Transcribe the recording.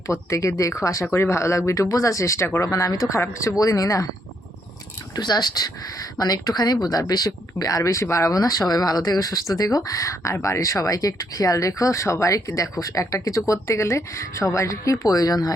প্রত্যেকে দেখো, আশা করি ভালো লাগবে। একটু বোঝার চেষ্টা করো, মানে আমি তো খারাপ কিছু বলিনি না, একটু জাস্ট মানে একটুখানি বোঝার, বেশি আর বেশি বাড়াবো না। সবাই ভালো থেকো, সুস্থ থেকো, আর বাড়ির সবাইকে একটু খেয়াল রেখো। সবাই দেখো, একটা কিছু করতে গেলে সবারই প্রয়োজন হয়।